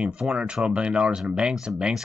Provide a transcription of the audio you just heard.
$412 billion in banks. The banks.